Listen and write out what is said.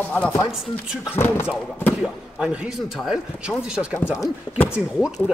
Vom allerfeinsten Zyklonsauger. Hier, ein Riesenteil. Schauen Sie sich das Ganze an. Gibt es in Rot oder